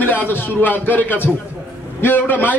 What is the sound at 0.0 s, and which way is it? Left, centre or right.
A man's voice, left.